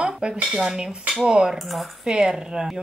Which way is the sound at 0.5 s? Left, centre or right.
Centre.